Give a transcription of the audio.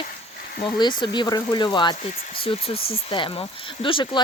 Могли собі врегулювати всю цю систему. Дуже класно.